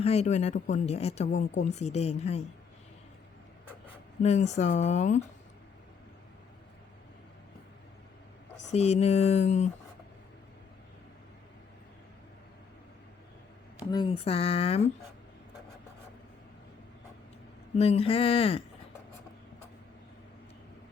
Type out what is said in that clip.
ให้ด้วยนะทุกคน เดี๋ยวแอดจะวงกลมสีแดงให้ 12 41 13 15